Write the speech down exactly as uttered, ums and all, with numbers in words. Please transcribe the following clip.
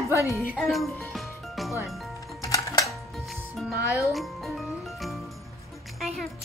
Bunny. Um, One. Smile. Um, I have.